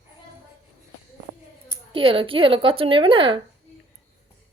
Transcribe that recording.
কি হলো, কি হলো? কচ্ছপ নেবে না?